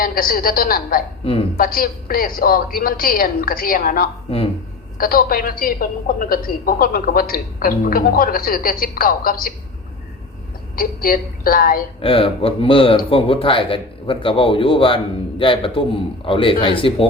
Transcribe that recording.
นก็ซื้อแต่ตัวนั้นไว้ อืม บัดที่เลขสิออกที่มันที่อันกระเทียงอะเนาะ อืม ก็โทรไปบางที่เพิ่นบางคนมันก็ถือบางคนมันก็บ่ถือก็บางคนก็ซื้อแต่19กับ10 17หลาย เออเมื่อโค้งสุดท้ายก็เพิ่นก็เว้าอยู่ว่าอั่นยายปทุมเอาเลขให้16